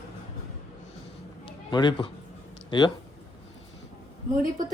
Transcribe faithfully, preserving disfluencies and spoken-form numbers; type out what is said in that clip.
ముడిపు ఇగో. ముడిపుతూ.